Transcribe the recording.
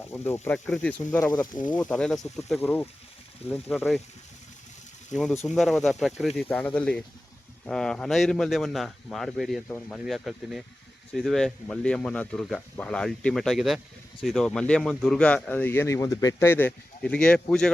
ಒಂದು ಪ್ರಕೃತಿ ಸುಂದರವಾದ, ಓ ತಲೆಲ್ಲ ಸುತ್ತುತ್ತೆ ಗುರು ಇಲ್ಲಿ ನಿಂತ್ಕೊಂಡ್ರಿ. ಈ ಒಂದು ಸುಂದರವಾದ ಪ್ರಕೃತಿ ತಾಣದಲ್ಲಿ ಅನೈರ್ಮಲ್ಯವನ್ನು ಮಾಡಬೇಡಿ ಅಂತ ಒಂದು ಮನವಿ ಹಾಕೊಳ್ತೀನಿ. ಸೊ ಇದುವೇ ಮಲ್ಲಿಯಮ್ಮನ ದುರ್ಗ, ಬಹಳ ಅಲ್ಟಿಮೇಟ್ ಆಗಿದೆ. ಸೊ ಇದು ಮಲ್ಲಿಯಮ್ಮನ ದುರ್ಗ ಏನು ಈ ಒಂದು ಬೆಟ್ಟ ಇದೆ, ಇಲ್ಲಿಗೆ ಪೂಜೆ.